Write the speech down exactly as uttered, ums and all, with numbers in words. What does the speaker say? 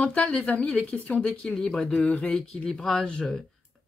Mental, les amis, il est question d'équilibre et de rééquilibrage.